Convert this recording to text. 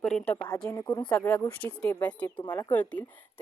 पर्यंत पहा, जेणेकरून सगळ्या गोष्टी step by step तुम्हाला कळतील.